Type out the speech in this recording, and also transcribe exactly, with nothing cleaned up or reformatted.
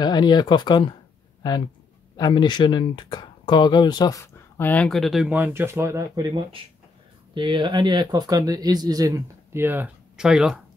Uh, anti-aircraft gun and ammunition and cargo and stuff. I am going to do mine just like that pretty much. The uh, anti-aircraft gun that is, is in the uh, trailer.